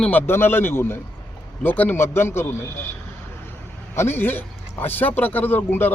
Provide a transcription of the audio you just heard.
मतदानाला निघू नये, लोकांनी मतदान करू नये आणि हे अशा प्रकारे जर गुंडा.